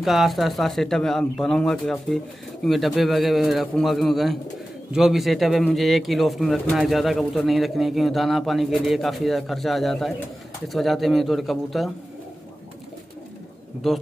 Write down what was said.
का आस्ता आस्ता सेटअप बनाऊंगा काफ़ी, क्योंकि डब्बे वगैरह रखूँगा, क्योंकि जो भी सेटअप है मुझे एक ही लोफ्ट में रखना है, ज़्यादा कबूतर नहीं रखने हैं, क्योंकि दाना पानी के लिए काफ़ी ज़्यादा खर्चा आ जाता है। इस वजह से मैं थोड़े कबूतर। दोस्तों।